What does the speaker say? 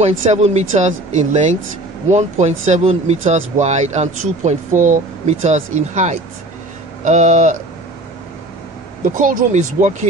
0.7 meters in length, 1.7 meters wide, and 2.4 meters in height. The coldroom is working.